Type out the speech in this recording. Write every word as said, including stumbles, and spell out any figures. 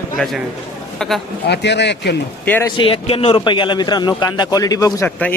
काका? तेरा एक्क्याण्णव. तेराशे एक्क्याण्णव रुपये गेला मित्रांनो कांदा. क्वालिटी बघू शकता.